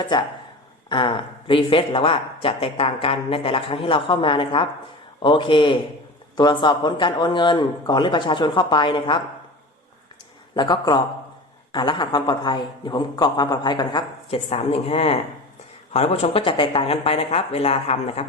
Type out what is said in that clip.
จะ refresh แล้วว่าจะแตกต่างกันในแต่ละครั้งที่เราเข้ามานะครับ โอเค ตรวจสอบผลการโอนเงินกรอกเลขประชาชนเข้าไปนะครับ แล้วก็กรอกรหัสความปลอดภัย เดี๋ยวผมกรอกความปลอดภัยก่อนนะครับ 7315 ของท่านผู้ชมก็จะแตกต่างกันไปนะครับ เวลาทำนะครับ